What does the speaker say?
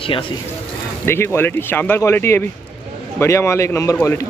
86। देखिए क्वालिटी, शानदार क्वालिटी है, अभी बढ़िया माल है, एक नंबर क्वालिटी।